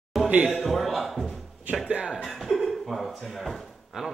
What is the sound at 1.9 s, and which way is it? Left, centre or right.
Speech, right.